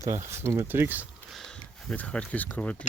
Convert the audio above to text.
Та Флуметрікс від Харківського.